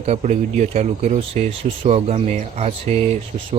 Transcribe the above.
આપણે વિડીયો ચાલુ કર્યો છે સુસવા ગામે. આ છે સુસવા.